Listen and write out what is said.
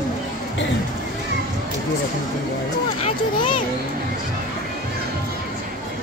Ai chưa thế?